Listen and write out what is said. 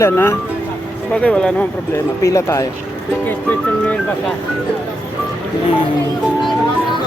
Na. Bagay, wala namang problema. Pila tayo.